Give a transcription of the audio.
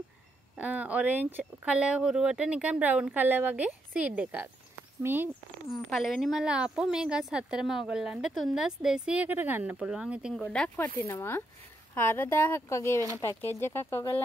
Orange colour හුරුවට නිකන් brown colour වගේ seed එකක්. මේ පළවෙනි මල ආපු මේ ගස් හතරම ඔයගොල්ලන්ට 3200කට ගන්න පුළුවන්. ඉතින් ගොඩක් වටිනවා. 4000ක් වගේ වෙන පැකේජ් එකක් ඔයගොල්ලන්ට.